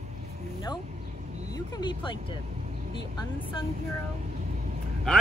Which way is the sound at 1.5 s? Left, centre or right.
Centre.